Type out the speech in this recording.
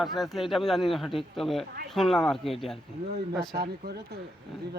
আসলে এটা আমি জানি না সঠিক, তবে শুনলাম আর কি এটা আর কি।